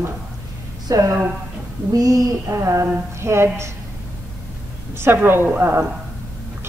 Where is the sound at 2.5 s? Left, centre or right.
Right.